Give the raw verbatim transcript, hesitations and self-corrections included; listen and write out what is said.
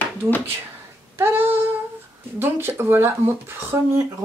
Donc, tada! Donc voilà mon premier